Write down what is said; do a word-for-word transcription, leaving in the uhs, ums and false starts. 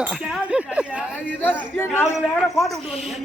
அவளை வேற கோட்டை விட்டு வந்து.